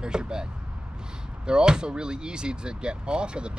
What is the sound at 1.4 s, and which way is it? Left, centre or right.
Speech, right.